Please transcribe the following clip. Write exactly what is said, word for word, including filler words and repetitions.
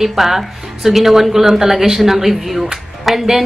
Pa. So, ginawan ko lang talaga siya ng review. And then,